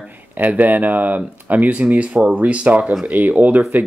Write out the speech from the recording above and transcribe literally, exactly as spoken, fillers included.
And then um, I'm using these for a restock of a older figure.